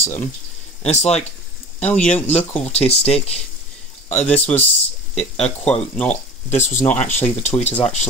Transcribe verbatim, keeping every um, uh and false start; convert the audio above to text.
And it's like, oh, you don't look autistic. Uh, this was a quote, not this was not actually the tweet as actually.